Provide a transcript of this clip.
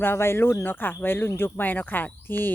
ว่าวัยรุ่นเนาะค่ะวัยรุ่นยุคใหม่เนาะค่ะที่